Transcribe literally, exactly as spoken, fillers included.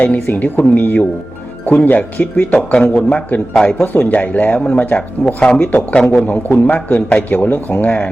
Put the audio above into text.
ในสิ่งที่คุณมีอยู่ คุณอย่าคิดวิตกกังวลมากเกินไป เพราะส่วนใหญ่แล้วมันมาจากความวิตกกังวลของคุณมากเกินไปเกี่ยวกับเรื่องของงาน